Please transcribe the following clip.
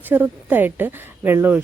ചെറുതായിട്ട് വെള്ളം.